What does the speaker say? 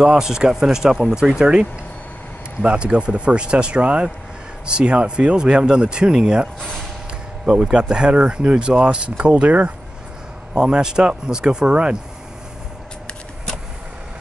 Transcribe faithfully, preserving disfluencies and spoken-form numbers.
Exhaust just got finished up on the three thirty. About to go for the first test drive, see how it feels. We haven't done the tuning yet, but we've got the header, new exhaust, and cold air all matched up. Let's go for a ride.